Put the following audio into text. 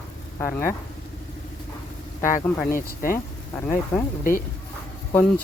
பாருங்கள், டேக்கும் பண்ணி வச்சுட்டேன். பாருங்கள், இப்போ இப்படி கொஞ்சம்.